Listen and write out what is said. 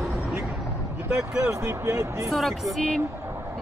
И так каждые 5-10 47.